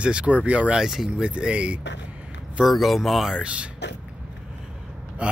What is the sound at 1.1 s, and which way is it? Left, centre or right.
Speech, right.